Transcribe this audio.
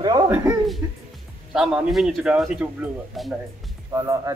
Sama, Mimin juga masih jomblo kok, santai. Kalau